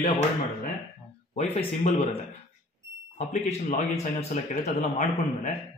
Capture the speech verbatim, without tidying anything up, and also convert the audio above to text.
ಇಲ್ಲೇ ಹೋಲ್ಡ್ ಮಾಡಿದ್ರೆ wifi symbol ಬರುತ್ತೆ. Application login, sign ups ಎಲ್ಲ ಕೇಳುತ್ತೆ. ಅದೆಲ್ಲ ಮಾಡ್ಕೊಂಡ್ಮೇಲೆ.